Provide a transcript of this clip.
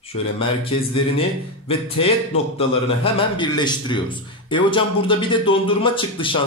Şöyle merkezlerini ve teğet noktalarını hemen birleştiriyoruz. Hocam burada bir de dondurma çıktı şans.